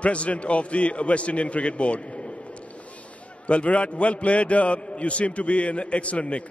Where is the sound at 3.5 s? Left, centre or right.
Left.